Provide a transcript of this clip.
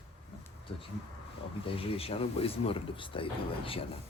To ci, o, widać, że je siano, bo i z mordy wystaje kawałek siana.